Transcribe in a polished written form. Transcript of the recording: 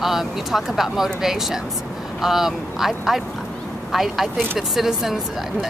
You talk about motivations. I think that citizens,